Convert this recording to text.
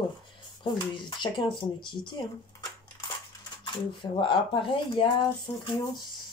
Après, chacun a son utilité. Hein. Je vais vous faire voir. Alors pareil, il y a 5 nuances.